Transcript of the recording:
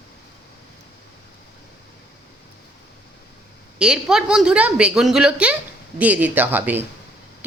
এরপর বন্ধুরা বেগুনগুলোকে দিয়ে দিতে হবে।